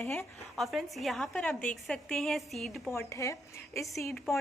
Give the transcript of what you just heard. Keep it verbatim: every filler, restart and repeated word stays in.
हैं। और फ्रेंड्स यहाँ पर आप देख सकते हैं सीड पॉट है। इस सीड पॉट।